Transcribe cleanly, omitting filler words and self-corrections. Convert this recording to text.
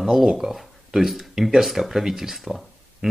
налогов, то есть имперское правительство.